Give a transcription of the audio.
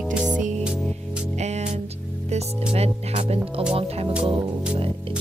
To see. And this event happened a long time ago, but it